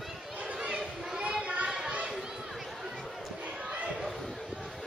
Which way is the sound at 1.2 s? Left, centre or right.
Right.